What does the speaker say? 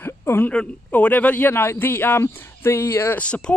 Or whatever, you know, the support.